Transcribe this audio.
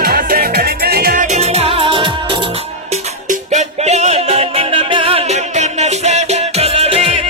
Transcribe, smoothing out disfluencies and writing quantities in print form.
ಆಸೆ ಕಡಿಮೆಯಾಗಿಲ್ಲ. ಕಟ್ಟ್ಯಾನ ನಿನ್ನ ಮ್ಯಾಲ ಕನಸ ಕಲವಿ.